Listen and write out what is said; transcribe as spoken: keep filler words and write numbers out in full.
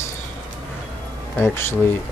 Actually,